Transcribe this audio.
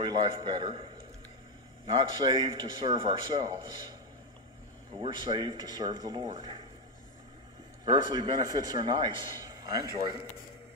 Life better. Not saved to serve ourselves, but we're saved to serve the Lord. Earthly benefits are nice. I enjoy them.